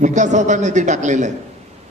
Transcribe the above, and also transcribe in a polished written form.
विकासाचा निधी टाकलेला आहे.